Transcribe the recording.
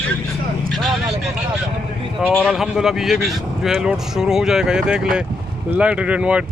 और अल्हम्दुलिल्लाह अभी ये भी जो है लोड शुरू हो जाएगा। ये देख ले light red and white.